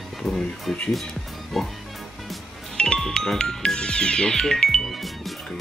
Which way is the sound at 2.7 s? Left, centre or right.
Centre.